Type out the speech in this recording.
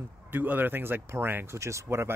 Do other things like parangs, which is what I've